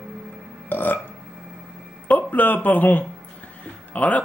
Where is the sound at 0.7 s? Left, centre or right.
Left.